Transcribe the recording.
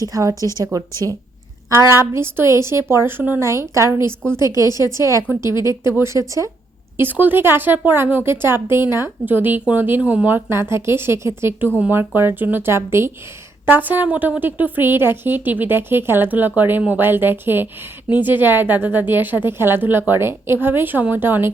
খাওয়ার চেষ্টা করছি। আর আবরিস তো এসে পড়াশুনো নাই, কারণ স্কুল থেকে এসেছে, এখন টিভি দেখতে বসেছে। স্কুল থেকে আসার পর আমি ওকে চাপ দেই না, যদি কোনো দিন হোমওয়ার্ক না থাকে সেক্ষেত্রে একটু হোমওয়ার্ক করার জন্য চাপ দেই। তাছাড়া মোটামুটি একটু ফ্রি রাখি, টিভি দেখে, খেলাধুলা করে, মোবাইল দেখে, নিজে যায় দাদা দাদিয়ার সাথে খেলাধুলা করে, এভাবেই সময়টা অনেক।